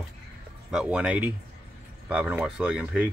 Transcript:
About 180, 500 watt slug MP.